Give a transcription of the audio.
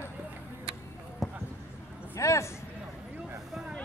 Yes!